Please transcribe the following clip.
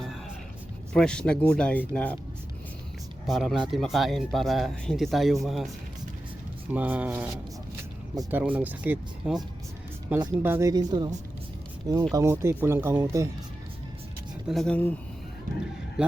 fresh na gulay na para natin makain para hindi tayo magkaroon ng sakit, no? Malaking bagay din to, no? Yung kamote, pulang kamote. Talagang.